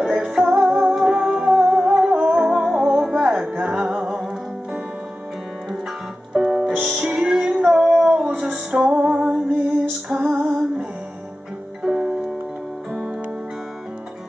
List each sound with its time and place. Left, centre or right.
0.0 s music: centre
6.3 s music: centre
10.0 s female singing: centre
11.8 s music: centre